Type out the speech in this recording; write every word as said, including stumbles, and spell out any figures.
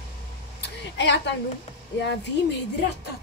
A já tam jdu, já vím, hydrata.